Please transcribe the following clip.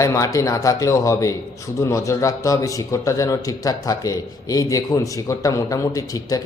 মাটি না থাকলেও হবে, শুধু নজর রাখতে হবে শিকড়টা যেন ঠিকঠাক থাকে। এই দেখুন, শিকড়টা মোটামুটি ঠিকঠাকই।